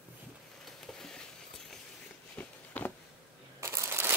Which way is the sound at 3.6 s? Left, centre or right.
Right.